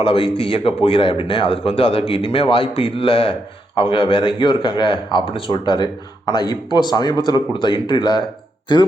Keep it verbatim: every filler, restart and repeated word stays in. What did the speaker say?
வைத்து இயக்கப் போகிறாய் அப்படின்னு. அதற்கு வந்து அதற்கு இனிமேல் வாய்ப்பு இல்லை, அவங்க வேற எங்கேயோ இருக்காங்க அப்படின்னு சொல்லிட்டாரு. ஆனால் இப்போ சமீபத்தில் கொடுத்த இன்டர்வியூவில் திரும்ப.